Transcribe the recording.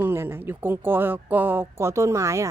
เนี่ยนะอยู่กงกอต้นไม้อ่ะ